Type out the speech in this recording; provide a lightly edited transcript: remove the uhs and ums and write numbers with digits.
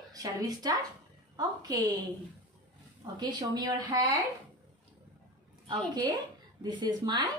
Shall we start? Okay. Okay, show me your head. Okay, this is my